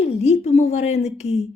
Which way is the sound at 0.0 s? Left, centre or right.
Left.